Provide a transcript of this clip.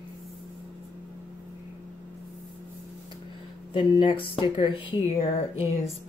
The next sticker here is